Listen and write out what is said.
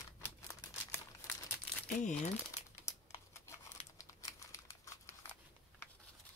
And